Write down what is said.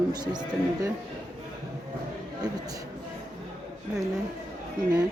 Bir şey istemedi. Evet. Böyle yine.